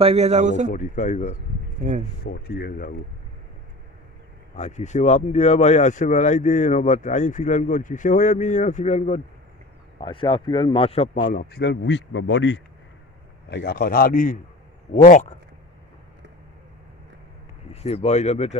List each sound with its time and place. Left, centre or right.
0.0 s a man's voice: right
0.7 s speech: left
1.8 s speech: right
2.2 s speech: left
4.6 s speech: left
11.3 s speech: left
17.8 s speech: left